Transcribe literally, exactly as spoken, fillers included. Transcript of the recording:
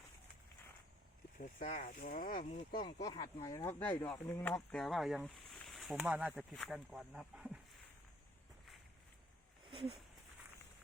โซซ่าอ๋อมือกล้องก็หัดใหม่นะครับ ได้ดอกหนึ่งนะครับ แต่ว่ายัง ผมว่าน่าจะผิดกันก่อนนะครับ